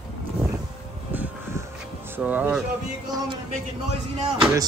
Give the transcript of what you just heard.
So, all right. Your vehicle, I'm gonna make it noisy now. Yes.